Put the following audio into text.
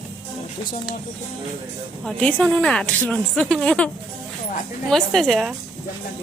250નું ના, 300નું. મસ્ત છે આ.